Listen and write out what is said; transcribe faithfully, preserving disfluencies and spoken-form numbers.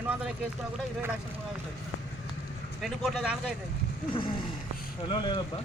రెండు వందలు వేసుకున్నా కూడా ఇరవై లక్షలు అవుతుంది, రెండు కోట్ల దానికి అవుతుంది. హలో లేదబ్బా.